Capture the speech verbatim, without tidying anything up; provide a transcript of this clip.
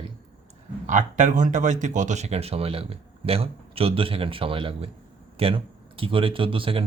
আটটার ঘন্টা বাজতে কত সেকেন্ড সময় লাগবে? দেখো, চোদ্দো সেকেন্ড সময় লাগবে। কেন, কি করে চোদ্দো সেকেন্ড?